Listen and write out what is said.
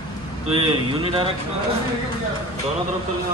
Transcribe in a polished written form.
तो ये यूनिडायरेक्शनल है, दोनों तरफ चलने।